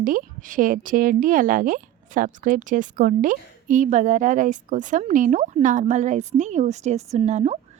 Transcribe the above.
Share చేయండి, అలాగే subscribe చేసుకోండి. ఈ బగారా రైస్ కోసం నేను నార్మల్ రైస్ని యూస్ చేస్తున్నాను.